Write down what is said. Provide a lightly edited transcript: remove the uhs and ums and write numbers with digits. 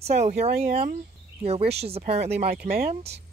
So here I am. Your wish is apparently my command.